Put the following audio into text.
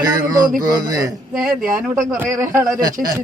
തോന്നിപ്പോന്നു. ധ്യാനൂട്ടൻ കുറേ ആളെ രക്ഷിച്ചു.